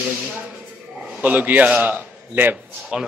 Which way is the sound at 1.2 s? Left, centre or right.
Right.